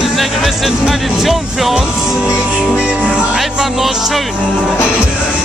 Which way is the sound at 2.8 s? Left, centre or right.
Centre.